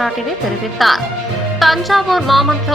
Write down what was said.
பாராட்டினை தெரிவித்தார். தஞ்சாவூர் மாமன்ற